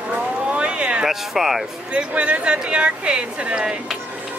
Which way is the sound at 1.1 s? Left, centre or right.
Centre.